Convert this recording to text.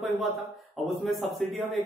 हुआ था। अब उसमें सब्सिडी हम एक